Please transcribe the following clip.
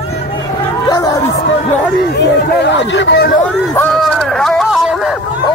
Terrorist, Buhari is a terrorist. Buhari is a terrorist.